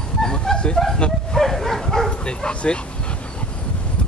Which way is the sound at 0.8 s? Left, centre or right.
Left.